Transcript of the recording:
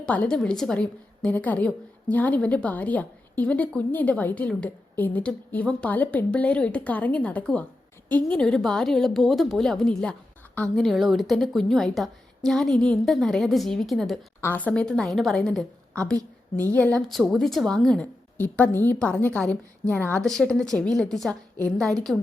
പലതും വിളിച്ചു പറയും. നിനക്കറിയോ, ഞാൻ ഇവന്റെ ഭാര്യ, ഇവന്റെ കുഞ്ഞെന്റെ വയറ്റിലുണ്ട്. എന്നിട്ടും ഇവൻ പല പെൺപിള്ളേരുമായിട്ട് കറങ്ങി നടക്കുക. ഇങ്ങനെ ഒരു ഭാര്യയുള്ള ബോധം പോലും അവനില്ല. അങ്ങനെയുള്ള ഒരുത്തന്റെ കുഞ്ഞുമായിട്ടാ ഞാൻ ഇനി എന്തെന്നറിയാതെ ജീവിക്കുന്നത്. ആ സമയത്ത് നയന പറയുന്നുണ്ട്, അഭി നീയെല്ലാം ചോദിച്ച് വാങ്ങാണ്. ഇപ്പൊ നീ ഈ പറഞ്ഞ കാര്യം ഞാൻ ആദർശേട്ടന്റെ ചെവിയിലെത്തിച്ച എന്തായിരിക്കും?